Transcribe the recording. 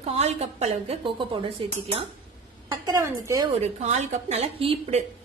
1/4 cup அளவுக்கு cocoa powder சேர்த்திக்கலாம். சர்க்கரை வந்துட்டு ஒரு 1/4 கப் நல்லா ஹீப்டு.